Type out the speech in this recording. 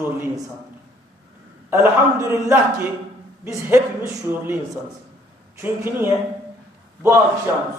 Şuurlu insandır. Elhamdülillah ki biz hepimiz şuurlu insanız. Çünkü niye? Bu akşam.